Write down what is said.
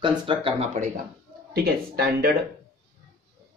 Construct करना पड़ेगा, ठीक है, स्टैंडर्ड।